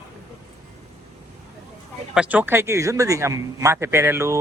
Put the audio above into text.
પછી ચોખ્ખાઈ કેવી છે ને બધી, આમ માથે પહેરેલું.